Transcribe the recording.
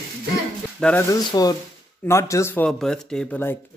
Dada, this is for not just for a birthday, but like.